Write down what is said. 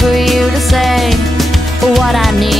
For you to say what I need.